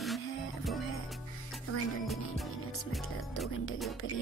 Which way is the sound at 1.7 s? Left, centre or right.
Left.